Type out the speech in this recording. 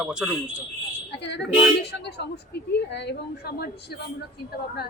বছরের অনুষ্ঠান। আচ্ছা দাদা, ধর্মের সঙ্গে সংস্কৃতি এবং সমাজ সেবামূলক চিন্তা ভাবনা।